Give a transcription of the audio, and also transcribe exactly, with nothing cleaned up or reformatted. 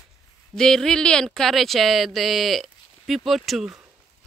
They really encourage uh, the people to.